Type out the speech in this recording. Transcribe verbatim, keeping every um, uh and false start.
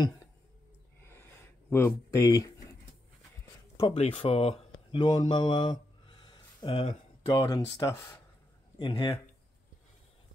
Will be probably for lawnmower, uh, garden stuff in here.